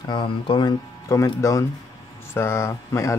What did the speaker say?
Comment down sa may.